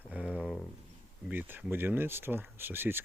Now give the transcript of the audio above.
Від будівництва. Сусідська.